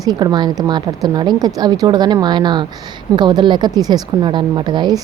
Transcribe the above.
ఇక్కడ మా ఆయనతో మాట్లాడుతున్నాడు. ఇంకా అవి చూడగానే మా ఆయన ఇంకా వదలలేక తీసేసుకున్నాడు అనమాట గైస్.